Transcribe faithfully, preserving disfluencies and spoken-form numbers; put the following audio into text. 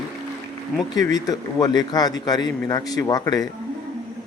मुख्य वित्त व लेखा अधिकारी मीनाक्षी वाकडे.